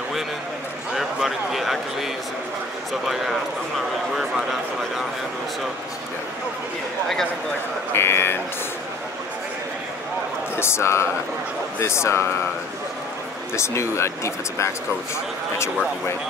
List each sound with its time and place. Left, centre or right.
0.9 s speech: centre
7.9 s speech: left
10.6 s speech: left
13.6 s speech: left